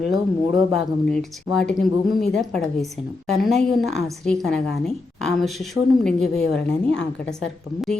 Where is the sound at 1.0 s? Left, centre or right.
Centre.